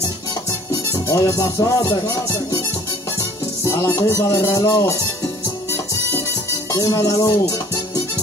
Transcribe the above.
Oye, pasote. A la pipa del reloj. Dime la luz.